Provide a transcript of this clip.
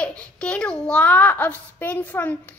Gained a lot of spin from